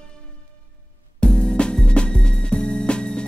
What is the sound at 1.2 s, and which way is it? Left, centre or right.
Music, left.